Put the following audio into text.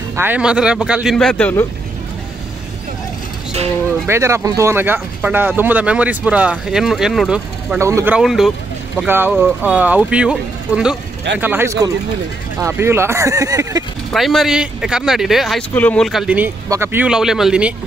ಆಯ್ ಮಾತ್ರ ಕಲ್ದಿನ ಬೇತವಲು. ಸೊ ಬೇಜಾರಪ್ಪನ ತೋನಗ ಪಂಡ ದುಮ್ಮದ ಮೆಮೊರೀಸ್ ಪೂರ ಎನ್ನುಡು ಪಂಡ ಒಂದು ಗ್ರೌಂಡು ಬೊಕ ಅವು PU ಒಂದು uncle high school PUಲ primary ಕರ್ನಾಡಿಡ್ high school ಮೂಲ ಕಲ್ದಿನಿ ಬೊಕ PU ಲವ್ಲೆ ಮಲ್ದಿನಿ.